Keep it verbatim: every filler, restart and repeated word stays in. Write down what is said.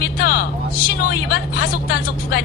미터 신호위반 과속 단속 구간.